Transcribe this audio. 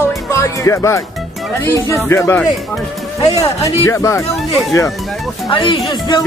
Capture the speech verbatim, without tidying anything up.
Get back. And he's just Get back. It. Hey, and he's Get back. Yeah. And he's just filmed.